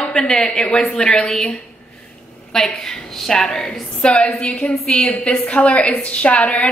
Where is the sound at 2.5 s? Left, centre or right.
Centre.